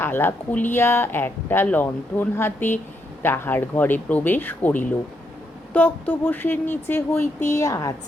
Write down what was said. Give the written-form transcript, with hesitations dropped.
তালা খুলিয়া একটা লণ্ঠন হাতে তাহার ঘরে প্রবেশ করিল। তক্তপোষের নিচে হইতে।